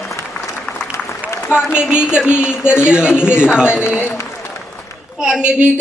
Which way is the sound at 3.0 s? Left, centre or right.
Left.